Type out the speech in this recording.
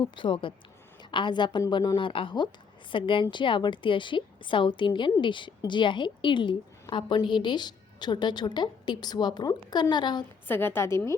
खूप स्वागत. आज आपण बनवणार आहोत सगळ्यांची आवडती अशी south Indian dish, जी आहे इडली. आपण ही डिश छोट्या छोट्या टिप्स वापरून करणार आहोत. सगळ्यात आधी मी